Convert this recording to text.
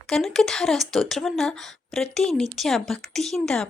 ಕನಕಧಾರ ಸ್ತೋತ್ರವನ್ನು ಪ್ರತಿನಿತ್ಯ ಭಕ್ತಿಯಿಂದ.